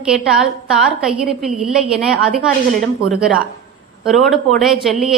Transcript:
கேட்டால் தார் கையிருப்பில் இல்லை என அதிகாரிகளிடம் கூறுகிறார். ரோடு போட ஜல்லியை.